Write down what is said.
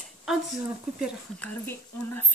Oggi sono qui per raccontarvi una